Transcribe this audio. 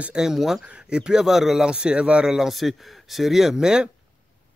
Un mois, et puis elle va relancer, elle va relancer. C'est rien, mais.